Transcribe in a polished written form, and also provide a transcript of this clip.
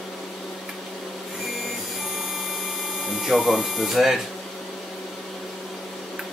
And jog onto the Z.